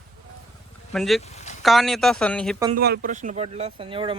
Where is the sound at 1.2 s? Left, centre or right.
Left.